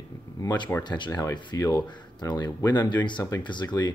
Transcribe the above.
much more attention to how I feel, not only when I'm doing something physically,